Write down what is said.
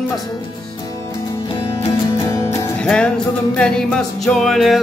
Muscles. The hands of the many must join as